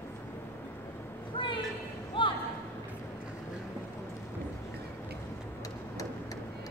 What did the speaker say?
3-1.